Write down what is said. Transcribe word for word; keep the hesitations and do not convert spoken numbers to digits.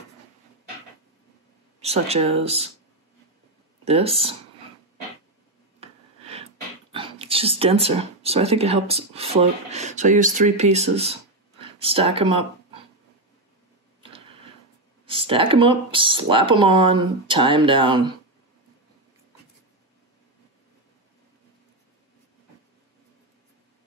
such as this. It's just denser, so I think it helps float. So I use three pieces, stack 'em up, stack 'em up, slap 'em on, tie 'em down.